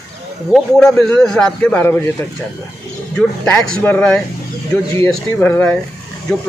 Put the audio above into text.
वो पूरा बिजनेस रात के 12 बजे तक चल रहा है। जो टैक्स भर रहा है, जो जीएसटी भर रहा है, जो।